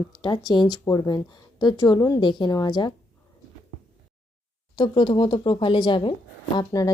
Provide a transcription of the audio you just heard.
Change করবেন। তো চলুন দেখে নেওয়া যাক। তো প্রথমত প্রোফাইলে যাবেন আপনারা।